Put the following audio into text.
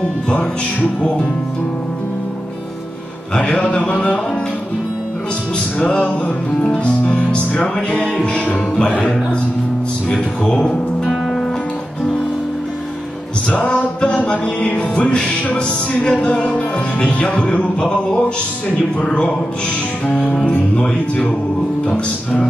Барчуком. А рядом она распускалась скромнейшим, поверьте, цветком. За дамами высшего света я был поволочься не прочь, но видел так страшно.